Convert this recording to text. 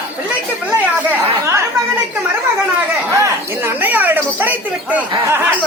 பிள்ளைக்கு பிள்ளையாக, மருமகனுக்கு மருமகனாக என் அன்னையாரிடம் ஒப்படைத்து விட்டு நான்.